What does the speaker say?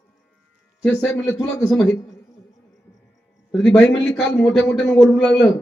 Chess साहेब म्हणले, तुला कसं माहित? तर ती बाई म्हणली, काल मोठ्या मोठ्यानं ओरडू लागलं.